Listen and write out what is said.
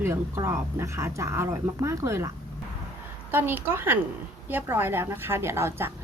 เหลืองกรอบนะคะ จะอร่อยมากๆเลยล่ะ ตอนนี้ก็หั่นเรียบร้อยแล้วนะคะ เดี๋ยวเราจะ